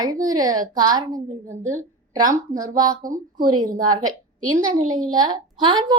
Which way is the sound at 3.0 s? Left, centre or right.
Right.